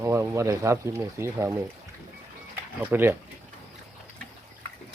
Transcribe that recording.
ว่าได้ 30 มื้อ 45 มื้อ เอาไปเลี้ยง